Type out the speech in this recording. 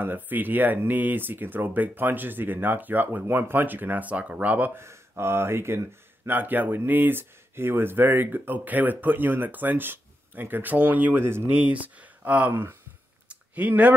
On the feet, he had knees. He can throw big punches. He can knock you out with one punch. You can ask Sakuraba. He can knock you out with knees. He was very okay with putting you in the clinch and controlling you with his knees. He never